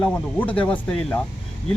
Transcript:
ಒಂದು ಊಟದ ವ್ಯವಸ್ಥೆ ಇಲ್ಲ.